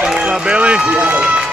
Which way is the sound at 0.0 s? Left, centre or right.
Right.